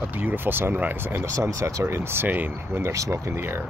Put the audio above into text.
A beautiful sunrise, and the sunsets are insane when there's smoke in the air.